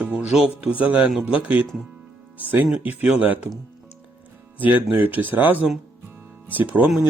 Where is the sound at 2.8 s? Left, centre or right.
Right.